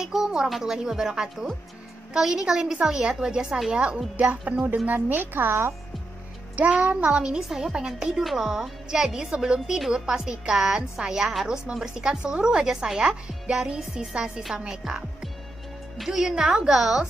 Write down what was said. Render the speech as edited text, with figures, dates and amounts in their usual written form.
Assalamualaikum warahmatullahi wabarakatuh. Kali ini kalian bisa lihat wajah saya udah penuh dengan makeup. Dan malam ini saya pengen tidur loh. Jadi sebelum tidur pastikan saya harus membersihkan seluruh wajah saya dari sisa-sisa makeup. Do you know, girls?